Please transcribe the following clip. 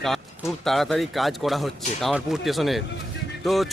খুব তাড়াতাড়ি কাজ করা হচ্ছে কামারপুকুর স্টেশনের। তো।